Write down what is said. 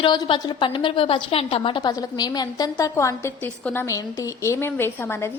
ఈ రోజు పచ్చడి పండుమిరపకాయ పచ్చడి అండ్ టమాటా పచ్చడికి మేము ఎంతెంత క్వాంటిటీ తీసుకున్నాం, ఏంటి ఏమేం వేసాం అనేది.